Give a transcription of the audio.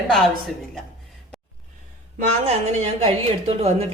ആവശ്യമില്ല. മാങ്ങ അങ്ങനെ ഞാൻ കഴുകി എടുത്തോണ്ട് വന്നിട്ടുണ്ട്.